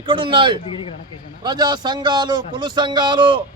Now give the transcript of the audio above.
ఇక్కడున్నాయి. ప్రజా సంఘాలు, కుల సంఘాలు.